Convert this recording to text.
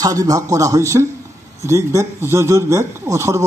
চাৰি ভাগ কৰা হৈছিল: ঋগ্বেদ, যজুৰ্বেদ, অথৰ্ব।